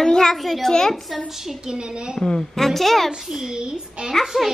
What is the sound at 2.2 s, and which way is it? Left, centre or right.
Speech, centre.